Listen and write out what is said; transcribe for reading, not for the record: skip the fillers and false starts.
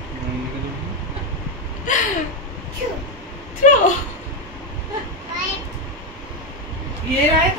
Throw. ये रहा है।